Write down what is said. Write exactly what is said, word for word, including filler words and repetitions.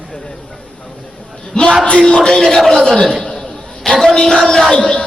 মুয়াজ্জিন মোটেই লেখাপড়া জানেন, এখন ইমাম নাই।